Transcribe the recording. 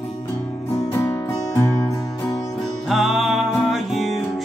Well, are you